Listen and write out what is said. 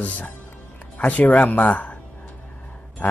Hashirama.